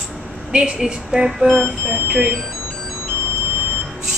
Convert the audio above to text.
This is paper factory.